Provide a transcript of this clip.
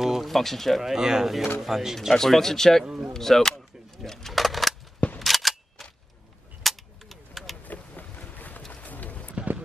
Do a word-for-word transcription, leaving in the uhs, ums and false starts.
Function check. Yeah, yeah, function. All right, so function check. So.